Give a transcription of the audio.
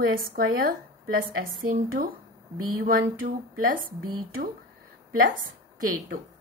S square plus S into B12 plus B2 plus K2.